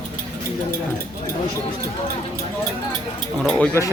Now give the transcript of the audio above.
আমরা ওই পাশে।